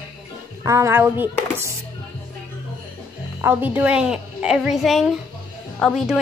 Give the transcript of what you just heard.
I'll be doing everything. I'll be doing.